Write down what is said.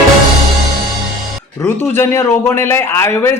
ઋતુજન્ય રોગોને લઈ આયુર્વેદ.